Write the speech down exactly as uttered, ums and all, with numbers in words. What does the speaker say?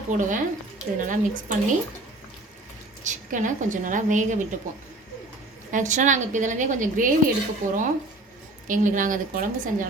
போடுவேன். இது நல்லா மிக்ஸ் பண்ணி சிக்கனை கொஞ்சம் நல்லா வேக விட்டுப்போம். ஆக்சுவலாக நாங்கள் இப்போ இதுலேருந்தே கொஞ்சம் கிரேவி எடுக்க போகிறோம். எங்களுக்கு நாங்கள் அது குழம்பு செஞ்சாலும்.